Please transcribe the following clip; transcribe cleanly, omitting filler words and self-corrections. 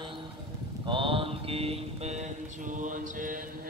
Con kính mến Chúa trên.